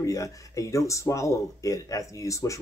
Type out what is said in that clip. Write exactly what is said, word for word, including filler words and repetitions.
And you don't swallow it after you swish.